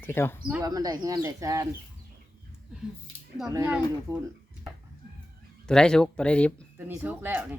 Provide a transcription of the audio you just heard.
ที่เท่า ว่ามันได้เฮือนได้ซาน ดอก เลยลงอยู่พุ่น ตัวได้สุกตัวได้ดิบ ตัวนี้สุกแล้วนี่